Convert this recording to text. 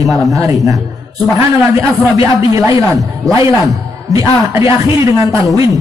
Malam hari. Nah, subhanalladzi asra bi abdihi lailan, lailan diakhiri dengan tanwin.